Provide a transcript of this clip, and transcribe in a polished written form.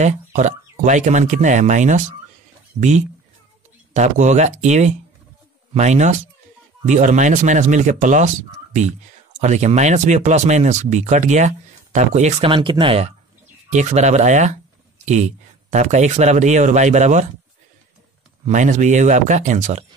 है और y का मान कितना है माइनस बी, तो आपको होगा a minus B और माइनस माइनस मिलके प्लस बी, और देखिए माइनस बी और plus minus B cut गया, तो आपको x का मान कितना आया, x बराबर आया a, तो आपका x बराबर a और y बराबर माइनस बी, ये हुआ आपका आंसर।